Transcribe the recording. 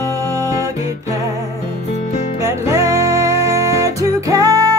Rugged path that led to